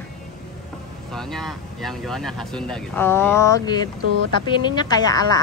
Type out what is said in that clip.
Soalnya yang jualnya khas Sunda gitu. Oh gitu. Tapi ininya kayak ala.